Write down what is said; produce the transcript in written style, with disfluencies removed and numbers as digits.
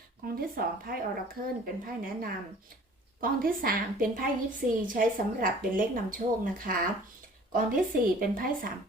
กองที่ 2 ไพ่ oracle เป็นไพ่แนะนำ กองที่ 3 เป็นไพ่ยิปซีใช้สำหรับเป็นเลขนำโชคนะคะ กองที่ 4 เป็นไพ่สาม